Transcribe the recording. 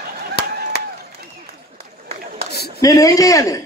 నేనేం చేయాలి?